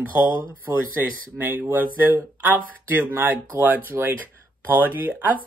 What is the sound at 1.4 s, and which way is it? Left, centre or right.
Speech, right.